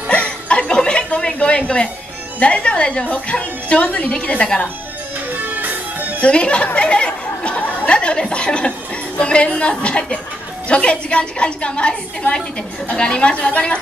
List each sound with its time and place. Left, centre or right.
0.1 s chuckle: left
2.4 s speech: left
5.4 s music: right
6.2 s a sound: left
7.6 s speech: left